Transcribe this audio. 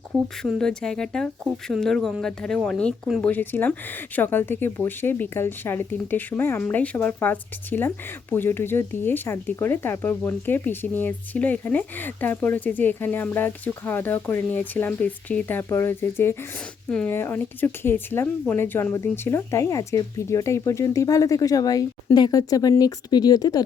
খুব সুন্দর জায়গাটা, খুব সুন্দর। গঙ্গার ধারেও অনেকক্ষণ বসেছিলাম, সকাল থেকে বসে বিকাল 3:30-এর সময় আমরাই সবার ফার্স্ট ছিলাম। পুজো টুজো দিয়ে শান্তি করে তারপর বোনকে পিসি নিয়ে এসেছিলো এখানে। তারপর হচ্ছে যে এখানে আমরা কিছু খাওয়া দাওয়া করে নিয়েছিলাম, পেস্ট্রি, তারপর হচ্ছে যে অনেক কিছু খেয়েছিলাম। বোনের জন্মদিন ছিল, তাই আজকের ভিডিওটা এই পর্যন্তই। ভালো থেকো সবাই, দেখা হচ্ছে আবার নেক্সট ভিডিওতে।